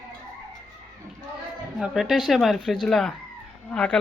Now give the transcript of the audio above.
పెట్టేసే మరి ఫ్రిడ్జ్లో ఆకలి.